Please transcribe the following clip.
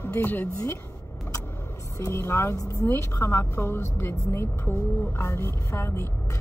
Déjà dit, c'est l'heure du dîner. Je prends ma pause de dîner pour aller faire des